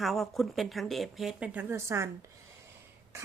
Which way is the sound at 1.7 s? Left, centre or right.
Right.